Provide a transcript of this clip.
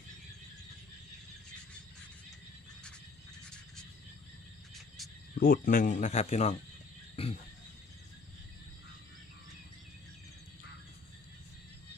รูดหนึ่งนะครับพี่น้อง